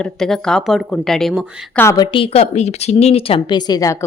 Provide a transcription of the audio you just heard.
జాగ్రత్తగా కాపాడుకుంటాడేమో. కాబట్టి ఇక ఈ చిన్నిని చంపేసేదాకా.